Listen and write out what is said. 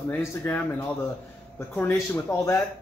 On the Instagram and all the coordination with all that.